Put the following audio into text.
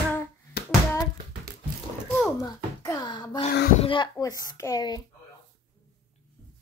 My God. Oh my God, that was scary.